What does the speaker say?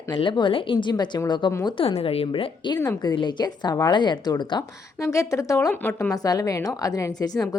നല്ലപോലെ ഇഞ്ചിയും പച്ചമുളകൊക്കെ മൂത്ത് വന്ന് കഴിയുമ്പോൾ ഇനി നമുക്കിതിലേക്ക് സവാള ചേർത്ത് കൊടുക്കാം. നമുക്ക് എത്രത്തോളം മുട്ട മസാല വേണോ അതിനനുസരിച്ച് നമുക്ക്